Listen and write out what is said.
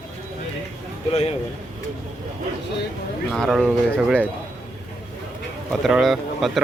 नारळ वगैरे सगळे आहेत. पत्रावळ.